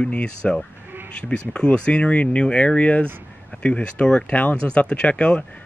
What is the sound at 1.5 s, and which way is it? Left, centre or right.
Speech, centre.